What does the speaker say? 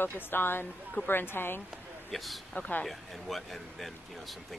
Focused on Cooper and Tang? Yes. Okay. Yeah, and then, you know, some things.